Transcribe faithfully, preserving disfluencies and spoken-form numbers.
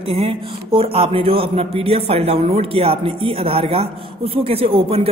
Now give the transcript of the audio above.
हैं और आपने जो अपना P D F file download किया आपने ई आधार का, उसको कैसे ओपन।